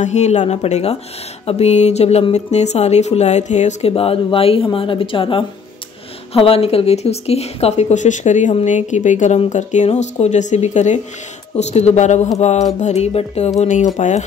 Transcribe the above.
ही लाना पड़ेगा। अभी जब लम्बित ने सारे फुलाए थे उसके बाद वाई हमारा बेचारा हवा निकल गई थी उसकी। काफ़ी कोशिश करी हमने कि भाई गर्म करके उसको जैसे भी करे उसकी दोबारा वो हवा भरी, बट वो नहीं हो पाया।